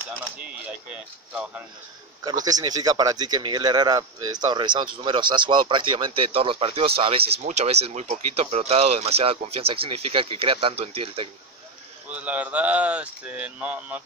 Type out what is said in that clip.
Sean así y hay que trabajar en eso. Carlos, ¿qué significa para ti que Miguel Herrera, he estado revisando tus números, has jugado prácticamente todos los partidos, a veces mucho, a veces muy poquito, pero te ha dado demasiada confianza? ¿Qué significa que crea tanto en ti el técnico? Pues la verdad, no he